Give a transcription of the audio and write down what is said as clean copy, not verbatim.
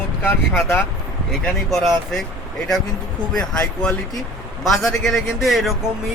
চমৎকার সাদা এখানেই করা আছে। এটা কিন্তু খুবই হাই কোয়ালিটি। বাজারে গেলে কিন্তু এরকমই।